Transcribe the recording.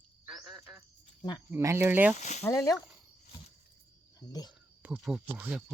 น่ะ มาเร็วๆ มาเร็วๆ หั่นเด้ ผู้ ผู้ ผู้ ผู้